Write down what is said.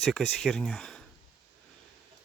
Якась херня.